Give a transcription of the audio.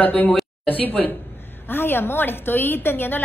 Estoy moviendo así, pues. Ay, amor, estoy tendiendo la